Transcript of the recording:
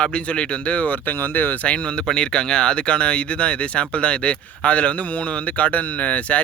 அப்படின்னு சொல்லிட்டு வந்து ஒருத்தங்க வந்து சைன் வந்து பண்ணியிருக்காங்க. அதுக்கான இதுதான் இது, சாம்பிள் தான் இது. அதில் வந்து 3 வந்து காட்டன் சாரீ.